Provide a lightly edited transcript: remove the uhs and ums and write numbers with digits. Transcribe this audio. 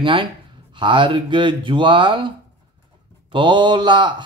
Dengan harga jual tolak.